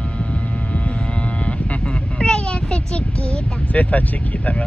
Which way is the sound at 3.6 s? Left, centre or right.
Left.